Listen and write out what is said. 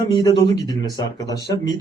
Mide dolu gidilmesi arkadaşlar. Mide